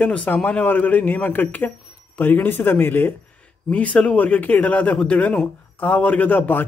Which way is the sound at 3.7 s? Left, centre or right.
Centre.